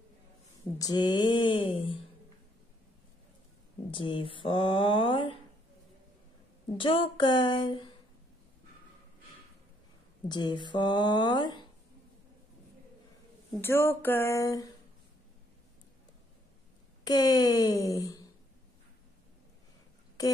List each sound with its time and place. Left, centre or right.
0.7 s speech: centre
3.9 s speech: left
6.8 s speech: centre
10.2 s speech: centre
13.6 s speech: centre
17.0 s speech: centre
20.2 s a sound: centre